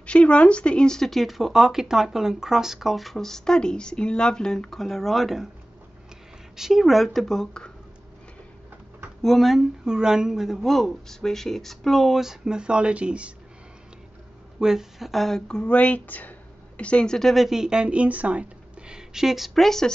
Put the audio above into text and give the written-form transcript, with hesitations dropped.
She runs the Institute for Archetypal and Crosscultural Studies in Loveland, Colorado. She wrote the book Women Who Run with the Wolves, where she explores mythologies with great sensitivity and insight. She expresses